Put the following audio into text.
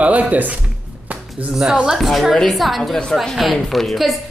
I like this. This is nice. So let's turn this out and do this by hand. Are you ready? I'm going to start turning for you. Because